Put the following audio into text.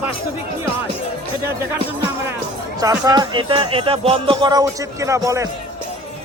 বাস্তবিক কি হয় সেটা দেখার জন্য আমরা। চাচা, এটা বন্ধ করা উচিত কিনা বলেন?